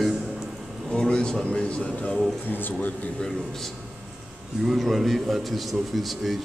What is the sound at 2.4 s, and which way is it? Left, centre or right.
Speech, left.